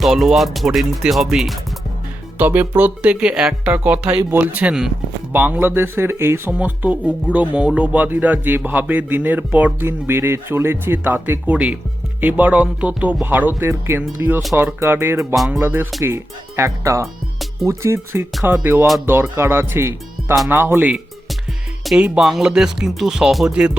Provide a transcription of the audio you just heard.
তলোয়ার ধরে নিতে হবে। তবে প্রত্যেকে একটা কথাই বলছেন, বাংলাদেশের এই সমস্ত উগ্র মৌলবাদীরা যেভাবে দিনের পর দিন বেড়ে চলেছে, তাতে করে এবার অন্তত ভারতের কেন্দ্রীয় সরকারের বাংলাদেশকে একটা উচিত শিক্ষা দেওয়ার দরকার আছে। তা না হলে এই বাংলাদেশ কিন্তু সহজে।